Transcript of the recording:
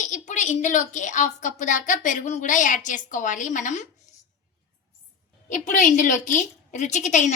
ఇప్పుడు ఇందులోకి half cup దాకా పెరుగును కూడా యాడ్ చేసుకోవాలి మనం. ఇప్పుడు ఇందులోకి రుచికి తగిన